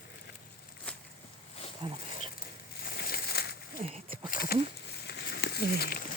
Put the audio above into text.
Tanımıyorum. Evet bakalım. Evet.